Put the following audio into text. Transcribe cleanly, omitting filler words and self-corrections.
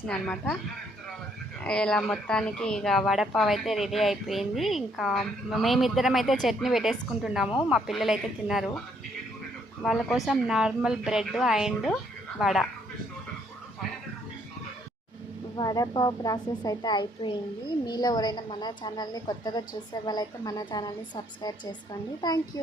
అనమాట. ఇలా మొత్తానికి ఇక వడపావ్ అయితే రెడీ అయిపోయింది. ఇంకా మేమిద్దరం అయితే చట్నీ పెట్టేసుకుంటున్నాము. మా పిల్లలు అయితే తిన్నారు. వాళ్ళ కోసం normal bread and vada. Vada pav process అయితే అయిపోయింది. మీలో ఎవరైనా మన ఛానల్ని కొత్తగా చూసే వాళ్ళైతే మన ఛానల్ని సబ్స్క్రైబ్ చేసుకోండి. Thank you.